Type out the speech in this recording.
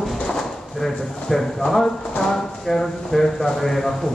Representanterne.